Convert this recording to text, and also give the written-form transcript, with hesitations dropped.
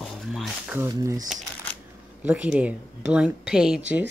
Oh my goodness. Look at there. Blank pages.